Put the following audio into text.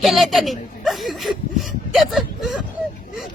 केलंय त्यांनी त्याच.